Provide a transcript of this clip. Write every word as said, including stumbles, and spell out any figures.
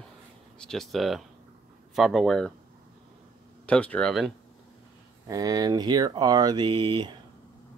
It's just a Farberware toaster oven. And here are the